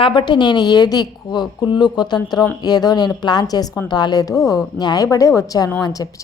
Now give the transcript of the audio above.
కాబట్టి నేను ఏది కుళ్ళు కుతంత్రం ఏదో నేను ప్లాన్ చేసుకుని రాలేదు, న్యాయపడే వచ్చాను అని చెప్పి.